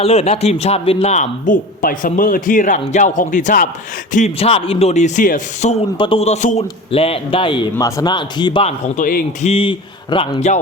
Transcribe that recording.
ເລີດນະ ທີມຊາดเวียดนามบุกไปเสมอที่รังเหย้าของทีมชาติอินโดนีเซีย 0 ประตูต่อ 0 และได้มาชนะที่บ้านของตัวเองที่รังเหย้า